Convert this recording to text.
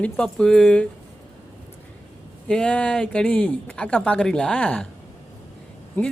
கனிப்பாப்பு, ஏய் கனி காக்கா பார்க்குறீங்களா? இங்கே.